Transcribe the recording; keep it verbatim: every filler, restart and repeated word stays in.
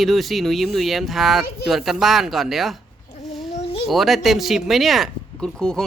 ดูสิหนูยิ้มหนูแย้มทาตรวจกันบ้านก่อนเดี๋ยว โอ้ได้เต็มสิบไหมเนี่ย คุณครูคง